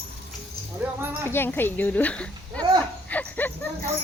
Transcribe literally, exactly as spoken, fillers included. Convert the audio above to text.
เอาเรื่องมามา ไปแย่งใครอีกดูดู เออ